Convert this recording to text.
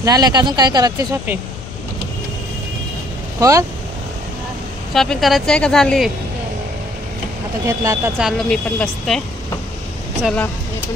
झालं का? अजून काय करायचं शॉपिंग? हो, शॉपिंग करायचं आहे का झाली? आता घेतलं, आता चाललो, मी पण बसते. चला, हे पण.